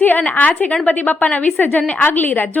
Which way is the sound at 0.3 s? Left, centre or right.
Left.